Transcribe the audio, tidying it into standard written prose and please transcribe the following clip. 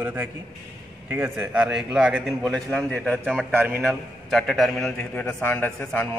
করে থাকি, ঠিক আছে। আর এগুলো আগের দিন বলেছিলাম যে এটা হচ্ছে আমার টার্মিনাল, চারটে টার্মিনাল, যেহেতু এটা সান্ড আছে, সান্ড।